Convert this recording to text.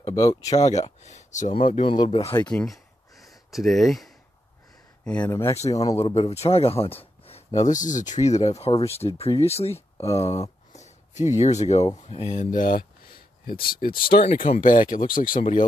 About chaga. So I'm out doing a little bit of hiking today, and I'm actually on a little bit of a chaga hunt. Now this is a tree that I've harvested previously a few years ago, and it's starting to come back. It looks like somebody else.